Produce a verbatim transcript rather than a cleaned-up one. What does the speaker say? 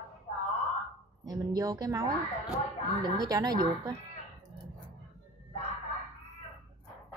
Này mình vô cái mối, đừng có cho nó vuột á.